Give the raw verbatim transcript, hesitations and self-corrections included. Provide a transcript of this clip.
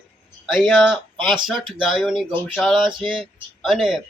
અહીંયા પાસઠ ગાયોની ગૌશાળા છે અને.